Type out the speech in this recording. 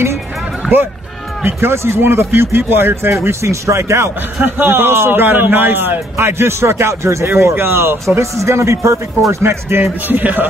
But because he's one of the few people out here today that we've seen strike out, we've also got a nice I just struck out jersey for him. So this is going to be perfect for his next game. Yeah.